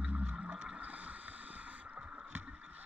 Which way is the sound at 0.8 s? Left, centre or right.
Right.